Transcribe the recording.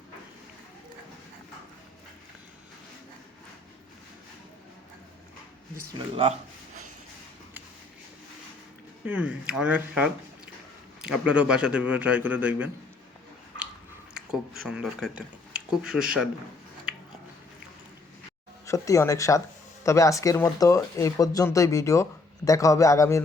বিসমিল্লাহ। অনেক স্বাদ। আপনারাও বাসাতে এভাবে ট্রাই করে দেখবেন, খুব সুন্দর খেতে, খুব সুস্বাদু, সত্যি অনেক স্বাদ। তবে আজকের মতো এই পর্যন্তই ভিডিও, দেখা হবে আগামী।